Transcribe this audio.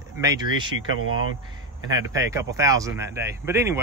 Major issue come along and had to pay a couple thousand that day. But anyway,